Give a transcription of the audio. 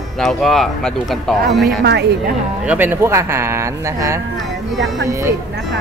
เราก็มาดูกันต่อ เอามี นะฮะ มาอีกนะคะ นี่ก็เป็นพวกอาหารนะฮะ ใช่อันนี้ duck confit นะคะ